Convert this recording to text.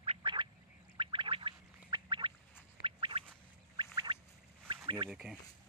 ये देखें।